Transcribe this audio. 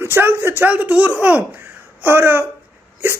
जल्द से जल्द दूर हो। और इस